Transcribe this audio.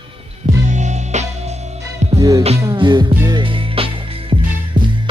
Yeah.